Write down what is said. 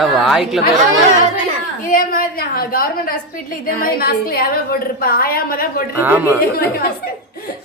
வாய்க்குள்ள போயிட. இதே மாதிரி கவர்மெண்ட் ஹாஸ்பிட்டல் இதே மாதிரி மாஸ்க்ல யாரோ போட்டிருப்பா, ஆயாம தான் போட்டிருப்பா. இதே மாதிரி மாஸ்க்.